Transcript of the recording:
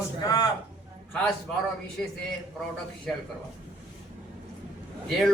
ખાસ મારો વિષય છે પ્રોડક્ટ સેલ કરવા. જે.